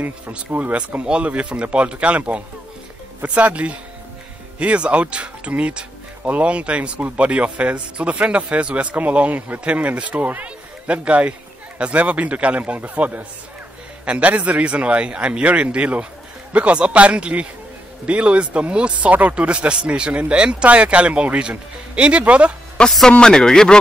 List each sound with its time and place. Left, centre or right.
0.5 s speech: right
1.0 s a man's voice: right
22.8 s speech: left